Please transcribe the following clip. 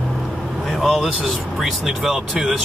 All this is recently developed too. This